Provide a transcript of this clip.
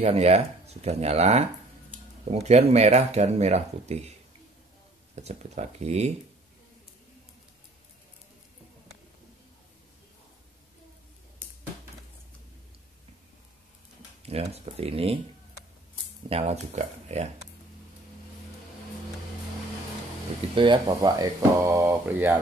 Kan ya, sudah nyala. Kemudian merah dan merah putih. Kita jepit lagi. Ya, seperti ini. Nyala juga ya. Begitu ya Bapak Eko Priyanto.